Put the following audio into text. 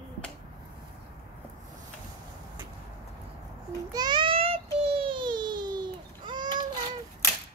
Daddy!